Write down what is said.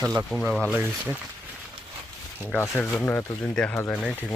মাশাআল্লাহ কুমড়া ভালোই হয়েছে। গাছের জন্য এতদিন দেখা যায় নাই ঠিক।